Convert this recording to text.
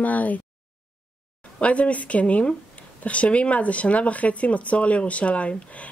הארץ. וואי, איזה מסכנים. תחשבי מה זה, שנה וחצי מצור לירושלים.